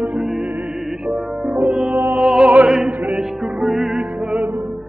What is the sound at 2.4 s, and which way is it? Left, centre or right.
Opera, right.